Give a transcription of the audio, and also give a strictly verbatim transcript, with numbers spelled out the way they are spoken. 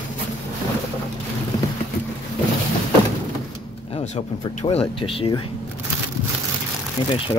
I was hoping for toilet tissue. Maybe I should